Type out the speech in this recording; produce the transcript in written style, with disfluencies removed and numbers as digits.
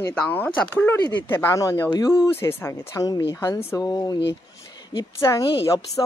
자, 플로리디테 10,000원이요. 유 세상에 장미 한 송이. 입장이 엽서.